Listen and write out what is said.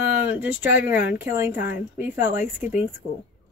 Just driving around, killing time. We felt like skipping school.